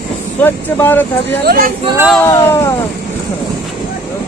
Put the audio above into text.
Swachh Bharat Abhiyan.